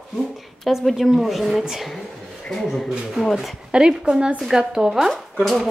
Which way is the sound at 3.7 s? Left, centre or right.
Centre.